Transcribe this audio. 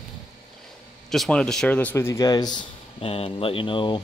Just wanted to share this with you guys and let you know.